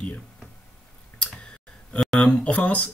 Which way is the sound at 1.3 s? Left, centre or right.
Centre.